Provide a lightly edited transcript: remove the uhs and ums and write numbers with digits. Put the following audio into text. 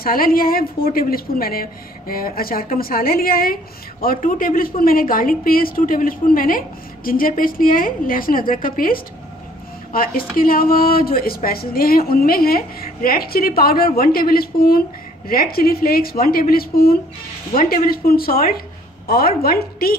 मसाला लिया है, 4 table spoon मैंने अचार का मसाला लिया है और 2 टेबल स्पून मैंने garlic paste, 2 table spoon मैंने जिंजर पेस्ट लिया है, लहसुन अदरक का पेस्ट। और इसके अलावा जो स्पाइसेस लिए हैं उनमें है red chilli powder 1 tablespoon, red chilli flakes 1 tablespoon, 1 tablespoon salt और 1 टी।